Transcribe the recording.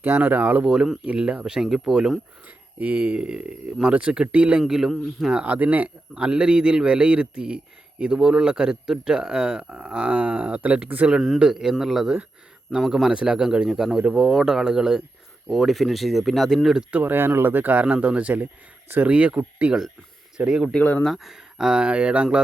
ഒരാൾ പോലും ഇല്ല. പക്ഷേ എങ്കിൽ പോലും ഈ മറിച്ച് കിട്ടിയില്ലെങ്കിലും അതിനെ നല്ല രീതിയിൽ വിലയിരുത്തി ഇതുപോലുള്ള കരുത്തുറ്റ അത്ലറ്റിക്സുകളുണ്ട് എന്നുള്ളത് നമുക്ക് മനസ്സിലാക്കാൻ കഴിഞ്ഞു. കാരണം ഒരുപാട് ആളുകൾ ഓടി ഫിനിഷ് ചെയ്തു. പിന്നെ അതിനെടുത്ത് പറയാനുള്ളത് കാരണം എന്താണെന്ന് വെച്ചാൽ ചെറിയ കുട്ടികൾ പറഞ്ഞാൽ ഏഴാം ക്ലാസ്.